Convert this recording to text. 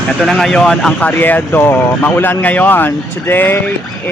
Ito na ngayon ang Carriedo. Maulan ngayon. Today